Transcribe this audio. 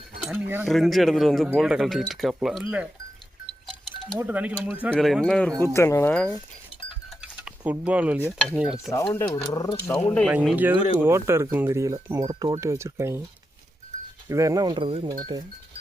ரிஞ்சு எடுத்துகிட்டு வந்து போல்ட்டை கழட்டிட்டு இருக்காப்புல. இல்லை, மோட்டர் தண்ணிக்குள்ள முடிச்சா. இதில் என்ன ஒரு கூத்து என்னன்னா, ஃபுட்பால் வழியாக தண்ணி எடுத்தோம். சவுண்டே சவுண்டே. நான் இங்கே எதுக்கு ஓட்டை இருக்குன்னு தெரியல, முரட்டு ஓட்டை வச்சுருக்காங்க. இதை என்ன பண்ணுறது இந்த ஓட்டையை?